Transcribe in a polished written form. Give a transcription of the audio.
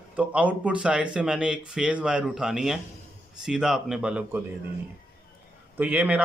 तो output side से मैंने एक फेज़ वायर उठानी है, सीधा अपने बल्ब को दे देनी है। तो ये मेरा।